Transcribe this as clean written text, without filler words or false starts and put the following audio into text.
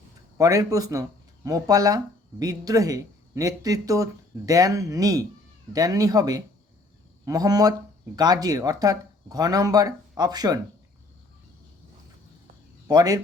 পরের প্রশ্ন, মোপলা বিদ্রোহে নেতৃত্ব দেননি হবে মোহাম্মদ গাজীর, অর্থাৎ ঘ নম্বর অপশন। পরের